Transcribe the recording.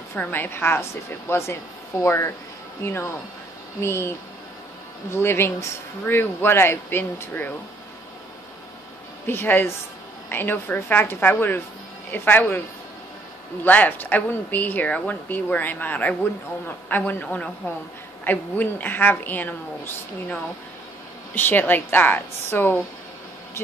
For my past, if it wasn't for, you know, me living through what I've been through. Because I know for a fact if I would have left, I wouldn't be here. I wouldn't be where I'm at. I wouldn't own a home. I wouldn't have animals, you know, shit like that. So.